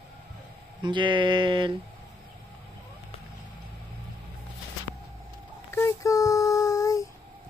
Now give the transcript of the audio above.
Angel. Koy koy.